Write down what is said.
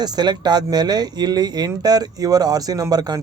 Select ಆದಮೇಲೆ ಇಲ್ಲಿ "Enter your RC number" ಕಾಣ್ತಾ.